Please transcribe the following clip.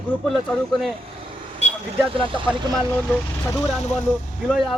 గ్రూపుల్లో చదువుకునే విద్యార్థులంతా పనికి మాలిన వాళ్ళు, చదువు రాని వాళ్ళు, బిలో.